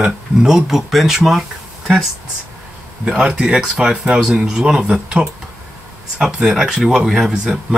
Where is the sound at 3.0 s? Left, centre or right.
Centre.